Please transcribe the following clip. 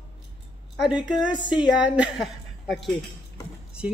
Aduh, kesian. Okey. Sini.